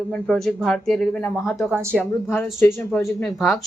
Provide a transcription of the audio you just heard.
Project ભારતીય રેલવેના મહત્વાકાંક્ષી અમૃત ભારત સ્ટેશન પ્રોજેક્ટનો એક ભાગ.